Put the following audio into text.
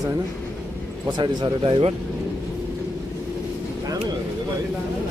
छैन, पछाडि छ अरे ड्राइभर।